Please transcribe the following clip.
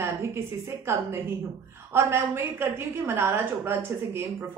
मैं भी किसी से कम नहीं हूं। और मैं उम्मीद करती हूँ कि मनारा चोपड़ा अच्छे से गेम।